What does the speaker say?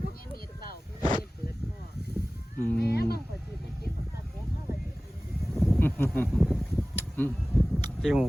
แม่มีดเบาเพิ่นเปิดพ่อ อืม แม่บางคนสิไปเก็บผักตะโกมาไว้ที่กิน ที่หู